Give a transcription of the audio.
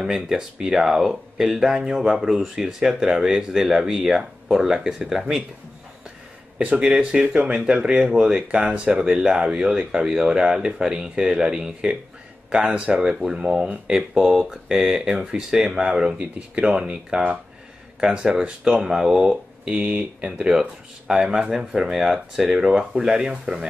Aspirado, el daño va a producirse a través de la vía por la que se transmite. Eso quiere decir que aumenta el riesgo de cáncer de labio, de cavidad oral, de faringe, de laringe, cáncer de pulmón, EPOC, enfisema, bronquitis crónica, cáncer de estómago y entre otros, además de enfermedad cerebrovascular y enfermedad.